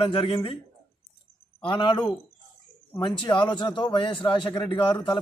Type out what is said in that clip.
జరిగింది. ఆనాడు మంచి ఆలోచనతో వైఎస్ రాజశేఖర రెడ్డి గారు.